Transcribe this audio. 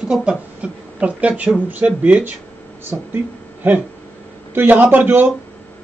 को प्रत्यक्ष रूप से बेच सकती हैं। तो यहाँ पर जो